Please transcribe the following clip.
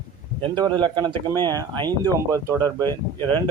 எந்த ஒரு லக்கணத்துக்குமே 5 9 தொடர்பு, 2.